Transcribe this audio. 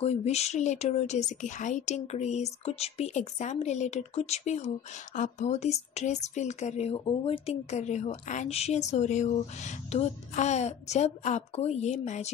कोई wish related हो, जैसे कि हाइट इंक्रीज, कुछ भी एग्ज़ाम रिलेटेड कुछ भी हो, आप बहुत ही स्ट्रेस फील कर रहे हो, ओवर थिंक कर रहे हो, एंशियस हो रहे हो, तो जब आपको ये मैजिक।